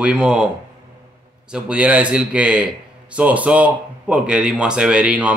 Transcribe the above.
Tuvimos, se pudiera decir que soso, porque dimos a Severino a